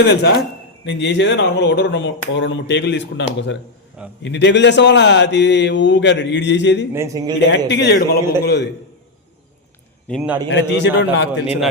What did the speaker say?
తెలుసా, నేను చేసేదే నార్మల్ ఒకటో రెండు మూడు టేకులు తీసుకుంటాను అనుకో. సరే, ఎన్ని టేకులు చేస్తావా? అది ఊగాడు ఈడు చేసేది. నేను సింగిల్ ఈడు యాక్టింగ్ చేయడు మళ్ళీ బొంగులోది. నిన్ను అడిగిన అరే తీసేటోడు నాకు తెలుసు. నిన్ను.